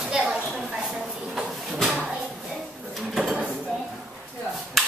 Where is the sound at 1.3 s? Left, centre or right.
Centre.